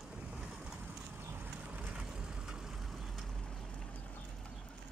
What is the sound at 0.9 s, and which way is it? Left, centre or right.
Vehicle, right.